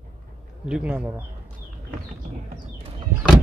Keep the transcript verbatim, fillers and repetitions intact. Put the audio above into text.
Люк надора.